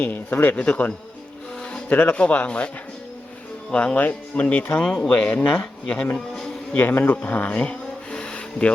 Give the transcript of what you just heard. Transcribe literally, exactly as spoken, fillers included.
สำเร็จเลยทุกคน เสร็จแล้วเราก็วางไว้ วางไว้ มันมีทั้งแหวนนะ อย่าให้มัน อย่าให้มันหลุดหาย เดี๋ยว